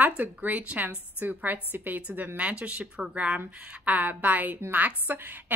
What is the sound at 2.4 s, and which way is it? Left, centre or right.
A woman's voice, right.